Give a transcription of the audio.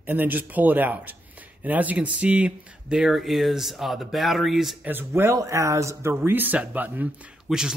And then just pull it out. And as you can see, there is the batteries as well as the reset button, which is